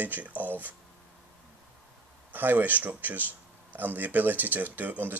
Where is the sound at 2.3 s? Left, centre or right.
Right.